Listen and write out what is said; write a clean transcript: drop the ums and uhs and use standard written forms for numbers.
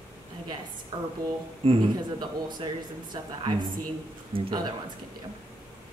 I guess, herbal because of the ulcers and stuff that I've seen other ones can do.